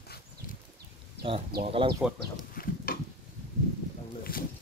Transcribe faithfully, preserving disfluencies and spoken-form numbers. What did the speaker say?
อ่ะหมอกำลังฟดนะครับ กำลังเริ่ม